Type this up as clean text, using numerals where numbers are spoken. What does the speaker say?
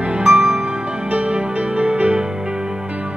(no speech)